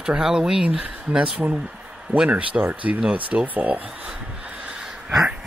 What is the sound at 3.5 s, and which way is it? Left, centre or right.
Speech, right.